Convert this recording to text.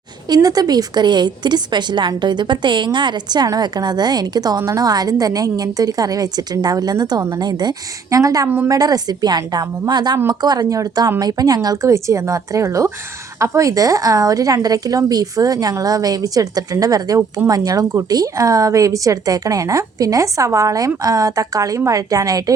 ഇന്നത്തെ ബീഫ് കറി ഇത്തിരി സ്പെഷ്യലാണ് കേട്ടോ. ഇതിപ്പോൾ തേങ്ങ അരച്ചാണ് വെക്കണത്. എനിക്ക് തോന്നണം ആരും തന്നെ ഇങ്ങനത്തെ ഒരു കറി വെച്ചിട്ടുണ്ടാവില്ലെന്ന് തോന്നണം. ഇത് ഞങ്ങളുടെ അമ്മുമ്മയുടെ റെസിപ്പിയാണ് കേട്ടോ. അമ്മുമ്മ അത് അമ്മക്ക് പറഞ്ഞു കൊടുത്തു, അമ്മ ഇപ്പം ഞങ്ങൾക്ക് വെച്ച് തന്നു, അത്രയേ ഉള്ളൂ. അപ്പോൾ ഇത് ഒരു 2.5 കിലോ ബീഫ് ഞങ്ങൾ വേവിച്ചെടുത്തിട്ടുണ്ട്. വെറുതെ ഉപ്പും മഞ്ഞളും കൂട്ടി വേവിച്ചെടുത്തേക്കണേണ്. പിന്നെ സവാളയും തക്കാളിയും വഴറ്റാനായിട്ട്.